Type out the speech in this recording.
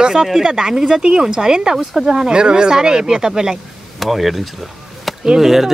शक्ति त धामीको जतिकै हुन्छ अरे नि त, उसको जोखाना हेर्नु साह्रै हेपियो तपाईँलाई। म हेरिदिन्छु त।